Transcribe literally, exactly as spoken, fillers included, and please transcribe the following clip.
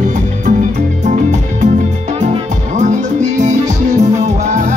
On the beach in Hawaii.